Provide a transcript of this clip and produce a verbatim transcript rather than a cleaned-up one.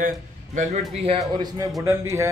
है, वेलवेट भी है और इसमें वुडन भी है।